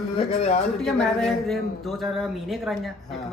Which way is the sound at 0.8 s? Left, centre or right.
Centre.